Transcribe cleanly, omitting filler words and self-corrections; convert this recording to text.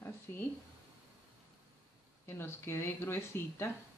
Así, que nos quede gruesita.